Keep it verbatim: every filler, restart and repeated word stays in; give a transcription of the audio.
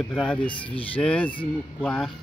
Celebrar esse vigésimo quarto.